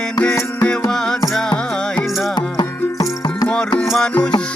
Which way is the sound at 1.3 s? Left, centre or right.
Centre.